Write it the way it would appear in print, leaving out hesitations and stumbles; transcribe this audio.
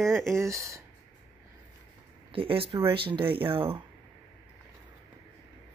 Here is the expiration date, y'all.